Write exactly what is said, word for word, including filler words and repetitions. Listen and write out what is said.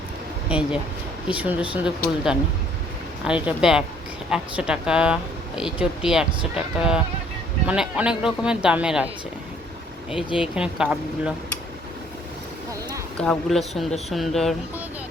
এই যে কি সুন্দর সুন্দর ফুলদানি। আর এটা ব্যাগ একশো টাকা, এই চটি একশো টাকা, মানে অনেক রকমের দামের আছে। এই যে এখানে কাপগুলো, কাপগুলো সুন্দর সুন্দর।